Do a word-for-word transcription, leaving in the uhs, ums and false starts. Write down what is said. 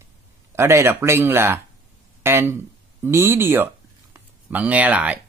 Ở đây đọc link là an idiot. Bạn nghe lại.